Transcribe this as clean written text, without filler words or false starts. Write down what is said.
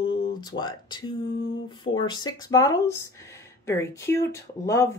what, 2, 4, 6 bottles. Very cute. Love